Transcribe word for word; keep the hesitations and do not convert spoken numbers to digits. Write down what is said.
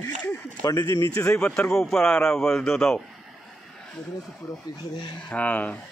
पंडित जी नीचे से ही पत्थर को ऊपर आ रहा है, दो। देखने से पूरा पिघल गया। हाँ।